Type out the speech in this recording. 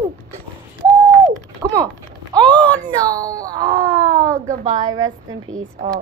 Come on. Oh, no. Oh, goodbye. Rest in peace. Oh.